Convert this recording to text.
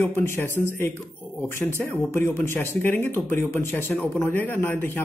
Open session एक option है, वो pre open session करेंगे तो pre open session open हो जाएगा ना। देखिए।